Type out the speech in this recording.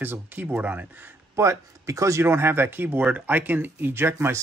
Physical keyboard on it. But because you don't have that keyboard, I can eject myself.